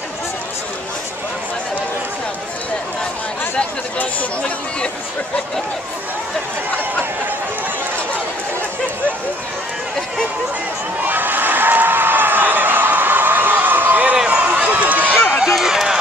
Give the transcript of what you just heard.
That could have gone completely different. Get him. Get him.